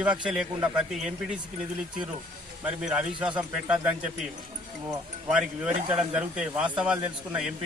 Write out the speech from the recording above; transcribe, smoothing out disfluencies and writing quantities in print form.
వివక్ష లేకుండా ప్రతి ఎంపీటీసీకి నిధులు ఇచ్చిర్రు. మరి మీరు అవిశ్వాసం పెట్టద్దని చెప్పి వారికి వివరించడం జరిగితే వాస్తవాలు తెలుసుకున్న ఎంపీ.